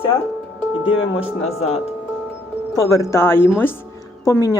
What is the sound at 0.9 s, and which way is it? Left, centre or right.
Speech, left.